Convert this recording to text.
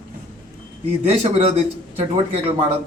ಈ ದೇಶ ವಿರೋಧಿ ಚಟುವಟಿಕೆಗಳು ಮಾಡೋಂಥ.